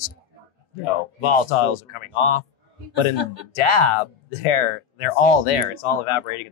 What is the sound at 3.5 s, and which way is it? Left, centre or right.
Speech, left.